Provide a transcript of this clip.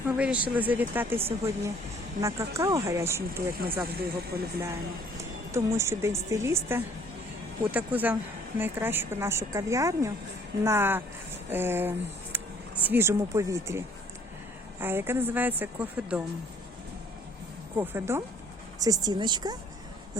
Ми вирішили завітати сьогодні на какао гаряченьке, як ми завжди його полюбляємо, тому що день стиліста, у таку за найкращу нашу кав'ярню на свіжому повітрі, яка називається Кофедом. Кофедом — це стіночка.